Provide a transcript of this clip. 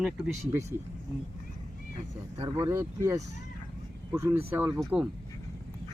একটু বেশি। বেশি। হুম। আচ্ছা, তারপরে পেঁয়াজ রসুনের চেয়ে অল্প কম।